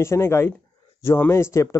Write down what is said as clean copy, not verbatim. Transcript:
है गाइड जो हमें इस चैप्टर।